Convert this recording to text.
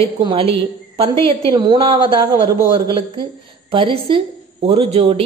தவிர்க்கும் அலி பந்தயத்தில் மூணாவதாக வருபவர்களுக்கு பரிசு ஒரு ஜோடி.